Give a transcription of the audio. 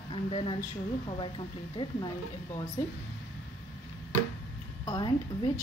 And then I'll show you how I completed my embossing and which